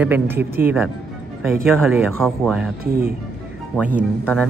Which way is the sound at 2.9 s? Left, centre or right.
Right.